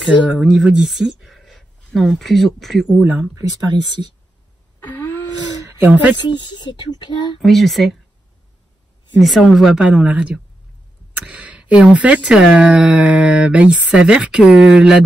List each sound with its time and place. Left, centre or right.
0.3 s speech: centre
3.0 s speech: right
3.5 s speech: right
4.7 s a sound: left
5.6 s speech: right
6.2 s speech: left
7.4 s speech: centre
9.2 s speech: centre